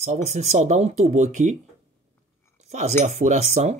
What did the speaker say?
Só você soldar um tubo aqui, fazer a furação.